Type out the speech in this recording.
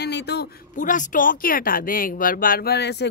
नहीं तो पूरा स्टॉक ही हटा दें एक बार, बार बार ऐसे।